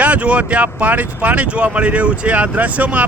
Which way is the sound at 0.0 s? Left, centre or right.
Right.